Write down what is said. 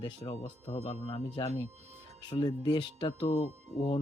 দেশের অবস্থাও ভালো না। আমি জানি আসলে দেশটা তো।